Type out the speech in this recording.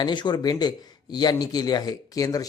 ज्ञानेश्वर भेंडे यांनी केली आहे. केंद्र.